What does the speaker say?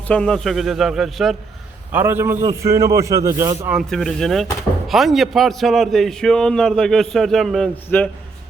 Sondan sökeceğiz arkadaşlar. Aracımızın suyunu boşaltacağız, antifrizini. Hangi parçalar değişiyor onları da göstereceğim ben size.